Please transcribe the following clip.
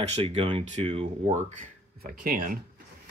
Actually going to work, if I can.